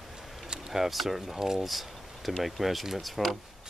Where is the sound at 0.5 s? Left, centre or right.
Centre.